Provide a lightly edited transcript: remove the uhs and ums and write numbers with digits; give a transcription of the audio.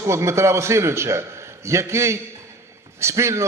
Дмитра Васильовича, який спільно